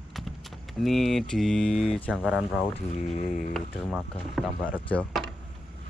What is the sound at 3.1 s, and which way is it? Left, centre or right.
Speech, left.